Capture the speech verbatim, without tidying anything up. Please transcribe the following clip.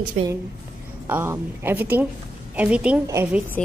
Man. Um, everything, everything, everything.